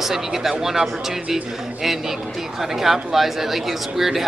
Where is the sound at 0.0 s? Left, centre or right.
Centre.